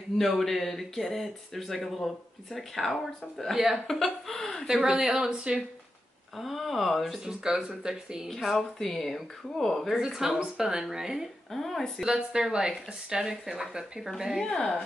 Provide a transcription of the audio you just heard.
Noted, get it. There's like a little, is that a cow or something? Yeah. They were on the other ones too. Oh, there's it just goes with their theme. Cow theme. Cool. Very cool. It's homespun, right? Oh, I see. So that's their like aesthetic. They like the paper bag. Yeah.